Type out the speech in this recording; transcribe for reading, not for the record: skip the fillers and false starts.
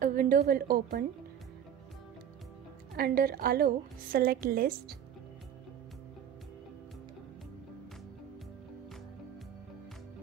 A window will open. Under Allow, select List.